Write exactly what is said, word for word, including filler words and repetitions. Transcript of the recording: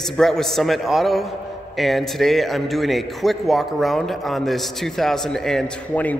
This is Brett with Summit Auto, and today I'm doing a quick walk around on this two thousand twenty.